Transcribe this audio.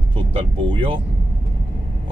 Tutto al buio.